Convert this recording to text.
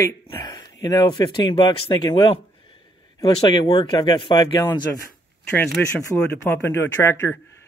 You know, 15 bucks, thinking, well, it looks like it worked. I've got 5 gallons of transmission fluid to pump into a tractor.